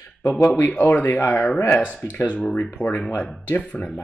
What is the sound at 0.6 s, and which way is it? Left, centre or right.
Speech, left.